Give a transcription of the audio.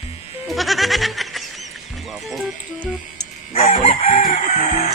Gwapo. Gwapo na.